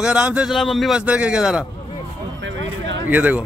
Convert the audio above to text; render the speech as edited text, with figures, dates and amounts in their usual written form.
आराम से चला मम्मी बस के जरा। ये देखो।